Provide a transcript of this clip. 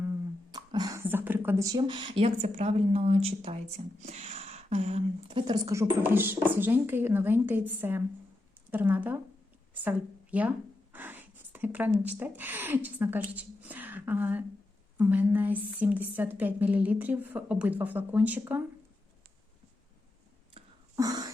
За перекладачем, як це правильно читається. Давайте розкажу про більш свіженький, новенький. Це Гранада Сальвія. Не знаю, правильно читати, чесно кажучи. У мене 75 мл, обидва флакончика.